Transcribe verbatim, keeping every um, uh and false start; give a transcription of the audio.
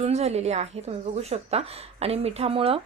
झालेली आहे, तुम्ही बघू शकता. आणि मिठामुळं.